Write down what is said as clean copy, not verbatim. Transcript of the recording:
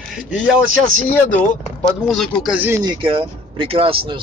И я вот сейчас еду под музыку Казиника, прекрасную.